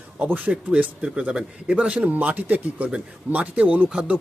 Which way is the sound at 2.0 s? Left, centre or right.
Right.